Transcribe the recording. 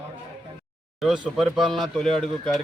ఈరోజు సుపరిపాలన తొలి అడుగు.